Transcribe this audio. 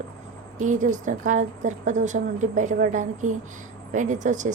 ఈ రోజున కాలసర్పదోషం నుండి బయటపడడానికి వెండితో చేసిన.